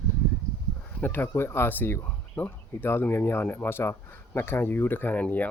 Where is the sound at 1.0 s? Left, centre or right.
Left.